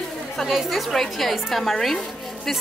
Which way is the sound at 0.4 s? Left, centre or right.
Centre.